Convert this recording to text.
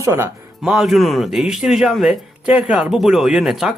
Sonra macununu değiştireceğim ve tekrar bu bloğu yerine tak.